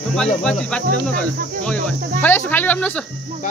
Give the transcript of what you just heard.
खै यसो खाली गर्नुहोस्।